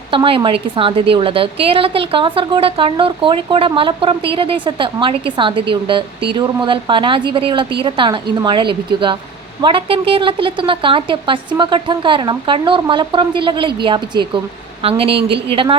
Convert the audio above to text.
ശക്തമായ മഴയ്ക്ക് സാധ്യതയുള്ളത്. കേരളത്തിൽ കാസർഗോഡ്, കണ്ണൂർ, കോഴിക്കോട്, മലപ്പുറം തീരദേശത്ത് മഴയ്ക്ക് സാധ്യതയുണ്ട്. തിരൂർ മുതൽ പനാജി വരെയുള്ള തീരത്താണ് ഇന്ന് മഴ ലഭിക്കുക. വടക്കൻ കേരളത്തിലെത്തുന്ന കാറ്റ് പശ്ചിമഘട്ടം കാരണം കണ്ണൂർ, മലപ്പുറം ജില്ലകളിൽ വ്യാപിച്ചേക്കും. അങ്ങനെയെങ്കിൽ ഇടനാട്.